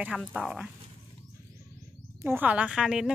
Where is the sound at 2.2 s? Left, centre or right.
Right.